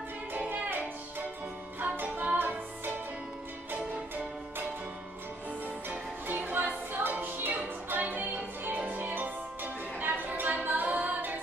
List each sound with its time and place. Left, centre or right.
0.3 s music: right
6.2 s music: right